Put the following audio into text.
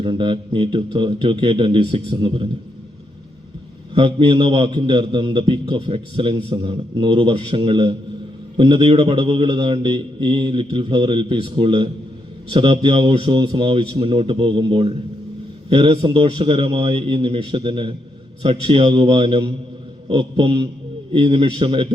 Acme 2K26 എന്ന് പറഞ്ഞു. Acme എന്ന വാക്കിന്റെ അർത്ഥം the peak of excellence എന്നാണ്. 100 വർഷങ്ങൾ ഉന്നതിയുടെ പടവുകൾ താണ്ടി ഈ little flower LP school ശതാബ്ദി ആഘോഷവും സമാപിച്ച് മുന്നോട്ട് പോകുമ്പോൾ ഏറെ സന്തോഷകരമായി ഈ നിമിഷത്തിന് സാക്ഷിയാകുവാനും ഒപ്പം ഈ നിമിഷം ഏറ്റവും